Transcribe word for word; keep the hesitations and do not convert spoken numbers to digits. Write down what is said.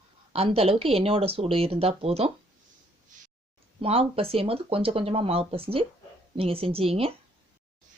அந்த அளவுக்கு எண்ணெயோட சூடு இருந்தால் போதும். மாவு பசையும் போது கொஞ்சம் கொஞ்சமாக மாவு பசைஞ்சு நீங்கள் செஞ்சீங்க.